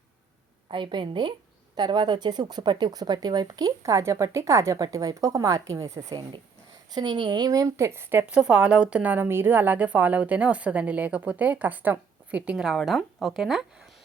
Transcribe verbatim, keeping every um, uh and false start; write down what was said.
అయిపోయింది. తర్వాత వచ్చేసి ఉక్సు పట్టి ఉక్సు పట్టి వైపుకి, కాజా పట్టి కాజా పట్టి వైపుకి ఒక మార్కింగ్ వేసేసేయండి. సో నేను ఏమేం స్టెప్స్ ఫాలో అవుతున్నానో మీరు అలాగే ఫాలో అవుతేనే వస్తుందండి, లేకపోతే కష్టం ఫిట్టింగ్ రావడం. ఓకేనా?